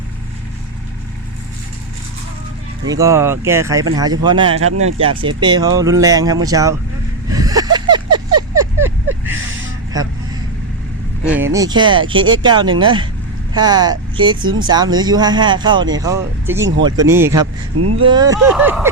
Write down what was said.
นี่ก็แก้ไขปัญหาเฉพาะหน้าครับ เนื่องจากเสียเป้เขารุนแรงครับเมื่อเช้า ครับ นี่แค่ KX 91นะ ถ้า KX 03หรือ U55 เข้าเนี่ยเขาจะยิ่งโหดกว่านี้อีกครับเว้ย